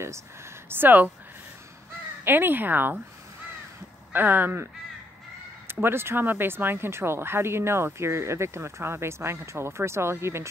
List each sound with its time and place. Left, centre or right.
0.7 s speech: right
2.2 s speech: right
4.1 s speech: right
5.7 s speech: right